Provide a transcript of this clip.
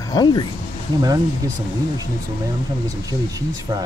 Hungry. Yeah, man, I need to get some Wienerschnitzel, man. I'm trying to get some chili cheese fries.